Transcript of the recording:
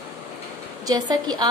जैसा कि